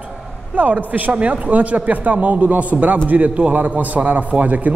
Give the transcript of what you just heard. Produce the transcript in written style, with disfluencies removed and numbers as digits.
Na hora do fechamento, antes de apertar a mão do nosso bravo diretor lá da concessionária Ford aqui no